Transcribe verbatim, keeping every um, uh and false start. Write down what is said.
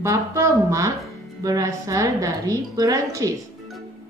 Bapa Mark berasal dari Perancis.